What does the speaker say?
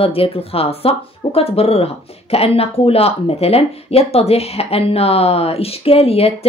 ديالك الخاصة وكتبررها، كأن نقول مثلا يتضح أن إشكالية.